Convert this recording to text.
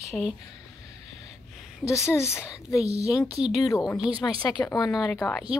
Okay. This is the Yankee Doodle, and he's my second one that I got. He